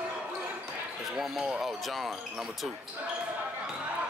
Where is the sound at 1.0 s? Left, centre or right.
Centre.